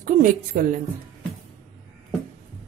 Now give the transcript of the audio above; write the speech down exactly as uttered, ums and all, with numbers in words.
इसको मिक्स कर लेंगे।